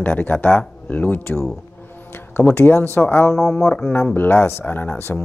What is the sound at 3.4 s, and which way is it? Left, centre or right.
Speech, centre.